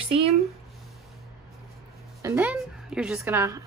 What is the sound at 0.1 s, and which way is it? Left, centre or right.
Speech, centre.